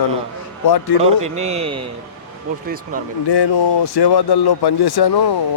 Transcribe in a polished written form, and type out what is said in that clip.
పార్టీలో ఎన్ని పోస్టులు తీసుకున్నారు మీరు? నేను సేవాదల్లో పనిచేశాను.